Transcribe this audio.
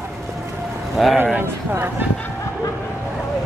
All right. Nice car.